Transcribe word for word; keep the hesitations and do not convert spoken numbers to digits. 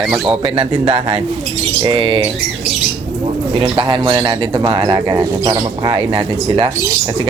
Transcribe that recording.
Mag-open ng tindahan, eh, pinuntahan muna natin itong mga alaga natin para mapakain natin sila. Kasi.